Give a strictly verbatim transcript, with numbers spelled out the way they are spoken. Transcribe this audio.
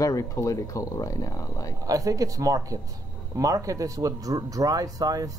Very political right now. Like, I think it's market. Market is what dr- drives science.